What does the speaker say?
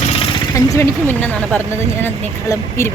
5 മണിക്ക് മുന്നെന്നാണ് പറഞ്ഞത്. ഞാൻ അതിനേക്കാളും 20